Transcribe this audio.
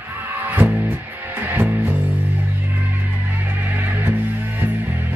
(no speech)